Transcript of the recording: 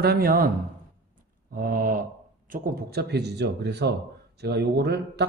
하면 조금 복잡해지죠. 그래서 제가 요거를 딱.